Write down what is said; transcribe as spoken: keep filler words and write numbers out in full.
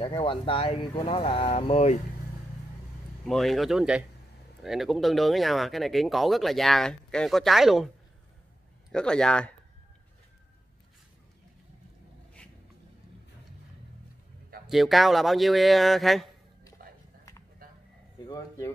Dạ, cái hoành tay của nó là mười. mười cô chú anh chị. Này nó cũng tương đương với nhau mà. Cái này kiện cổ rất là già, cái có trái luôn. Rất là già. Chiều cao là bao nhiêu Khang? Chiều